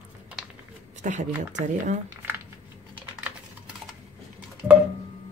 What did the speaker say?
افتحها بهالطريقة.